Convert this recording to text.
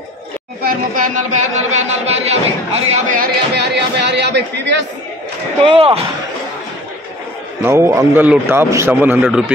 36, 36, 46, 46, 46, 50, 6 50, 6 50, 6 50, 6 50, PVS. Now Angallu top 700 rupees.